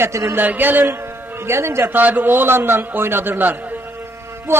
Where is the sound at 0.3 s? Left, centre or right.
Right.